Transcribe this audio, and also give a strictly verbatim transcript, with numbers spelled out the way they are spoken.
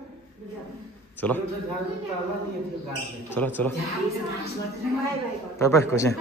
走了，走了，走了，拜拜，高兴。